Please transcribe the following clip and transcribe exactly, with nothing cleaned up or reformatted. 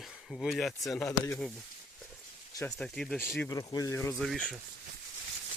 Бояться треба його, бо зараз такі дощі проходять грозові, що.